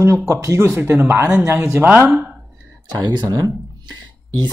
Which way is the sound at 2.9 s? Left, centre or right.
Right.